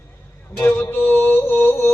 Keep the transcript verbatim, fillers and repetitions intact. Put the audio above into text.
દેવતો.